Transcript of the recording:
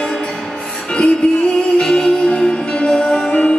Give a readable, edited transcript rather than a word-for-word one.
We belong.